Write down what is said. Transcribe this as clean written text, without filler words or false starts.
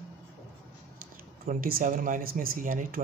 27 minus में सी यानी।